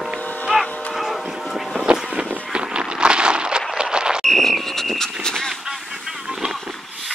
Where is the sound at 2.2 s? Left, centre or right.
Right.